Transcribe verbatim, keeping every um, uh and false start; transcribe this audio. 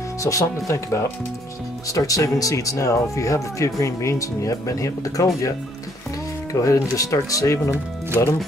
So something to think about. Start saving seeds now. If you have a few green beans and you haven't been hit with the cold yet, go ahead and just start saving them. Let them.